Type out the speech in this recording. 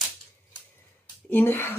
In